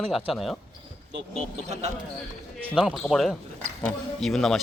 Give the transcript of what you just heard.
하는 게 낫지 않아요? 너 판다? 준다랑 바꿔버려요. 2분 남아.